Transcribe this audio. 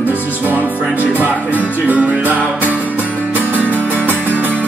This is one friendship I can do without.